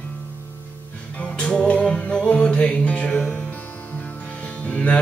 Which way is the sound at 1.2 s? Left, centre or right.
Centre.